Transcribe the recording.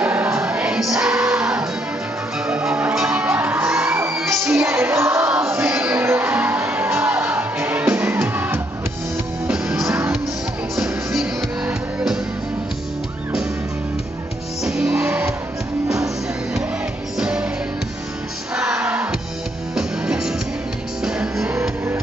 She had it all figured out. Some figures. She is amazing. Smile. Picture next to.